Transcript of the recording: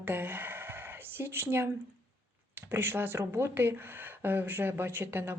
Січня прийшла з роботи, вже бачите, на